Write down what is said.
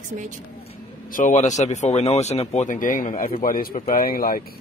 Match? So what I said before, we know it's an important game and everybody is preparing like.